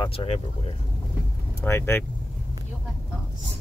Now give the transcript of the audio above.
Thoughts are everywhere. Right, babe? You have thoughts.